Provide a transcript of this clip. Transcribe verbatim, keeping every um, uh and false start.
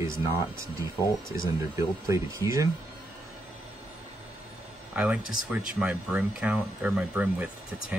Is not default is under build plate adhesion. I like to switch my brim count or my brim width to ten.